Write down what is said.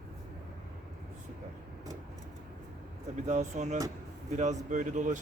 Süper. Tabii daha sonra biraz böyle.